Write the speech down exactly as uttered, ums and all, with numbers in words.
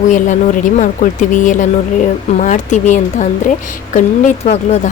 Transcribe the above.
ಎಲ್ಲನೂ ರೆಡಿ ಮಾಡ್ಕೊಳ್ತೀವಿ, ಎಲ್ಲನೂ ಮಾಡ್ತೀವಿ ಅಂತ ಅಂದರೆ ಖಂಡಿತವಾಗ್ಲೂ ಅದು.